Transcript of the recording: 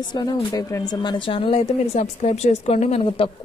లోనే ఉంటాయి ఫ్రెండ్స్. మన ఛానల్ అయితే మీరు సబ్స్క్రైబ్ చేసుకోండి. మనకు తక్కువ.